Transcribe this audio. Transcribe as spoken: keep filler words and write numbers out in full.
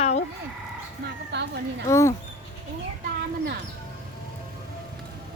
นี่หมากกระเป๋าบ่นี่นะ เออ โอ้ตามันน่ะ